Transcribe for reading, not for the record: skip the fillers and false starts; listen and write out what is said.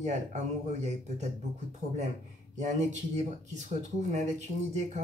Amoureux, il y a eu peut-être beaucoup de problèmes. Il y a un équilibre qui se retrouve, mais avec une idée quand